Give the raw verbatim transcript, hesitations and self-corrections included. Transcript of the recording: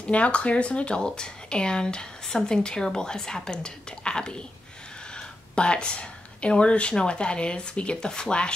Now Claire's an adult and something terrible has happened to Abby. But in order to know what that is, we get the flash.